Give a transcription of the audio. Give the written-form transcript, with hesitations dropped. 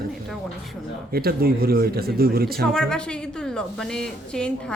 এটা অনেক সুন্দর। এটা 2 ভরি ওয়েট আছে, 2 ভরি। সবার বাসায় কিন্তু মানে চেইন।